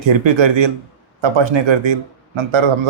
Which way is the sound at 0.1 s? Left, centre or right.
Right.